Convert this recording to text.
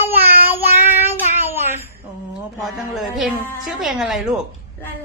โอ้เพราะจังเลยเพลงชื่อเพลงอะไรลูก